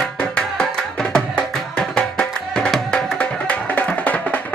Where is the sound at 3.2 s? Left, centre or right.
Centre.